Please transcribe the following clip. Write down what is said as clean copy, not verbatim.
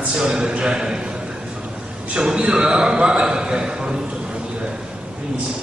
Del genere 40 anni fa. Dicevo, l'isola dell'avanguardia perché ha prodotto, come dire, primissimi.